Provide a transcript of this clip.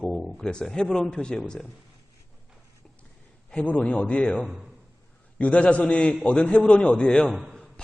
그랬어요. 헤브론 표시해 보세요. 헤브론이 어디예요? 유다 자손이 얻은 헤브론이 어디예요?